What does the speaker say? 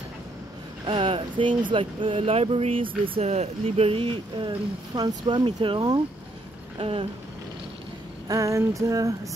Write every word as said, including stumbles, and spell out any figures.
Uh, things like uh, libraries. There's a library um, François Mitterrand, uh, and uh,